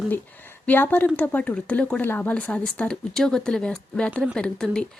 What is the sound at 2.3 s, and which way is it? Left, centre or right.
A woman's voice, centre.